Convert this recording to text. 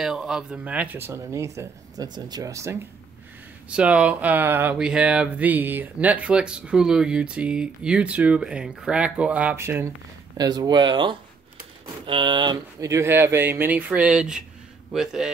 Of the mattress underneath it. That's interesting. So we have the Netflix, Hulu, YouTube, and Crackle option as well. We do have a mini fridge with a